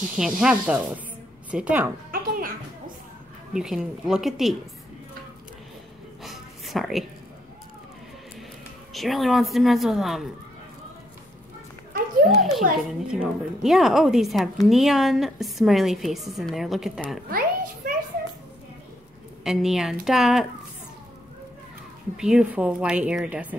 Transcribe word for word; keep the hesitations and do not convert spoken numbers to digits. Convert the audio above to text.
You can't have those. Sit down. I can have those. You can look at these. Sorry. She really wants to mess with them. I do I can't get anything open. Yeah, oh, these have neon smiley faces in there. Look at that. And neon dots. Beautiful white iridescent.